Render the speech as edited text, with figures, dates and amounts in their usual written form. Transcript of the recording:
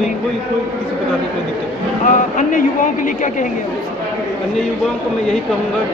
कोई किसी प्रकार की कोई दिक्कत नहीं। अन्य युवाओं के लिए क्या कहेंगे आप? अन्य युवाओं को मैं यही कहूँगा।